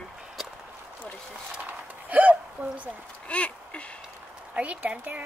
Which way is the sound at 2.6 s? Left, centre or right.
Right.